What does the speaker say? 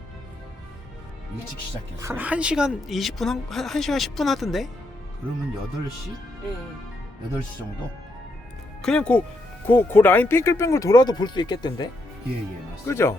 일찍 시작했어요. 한 1시간 20분, 한 1시간 10분 하던데? 그러면 8시? 예. 8시 정도? 그냥 그 라인 빙글빙글 돌아도 볼 수 있겠던데? 예, 맞습니다. 그죠?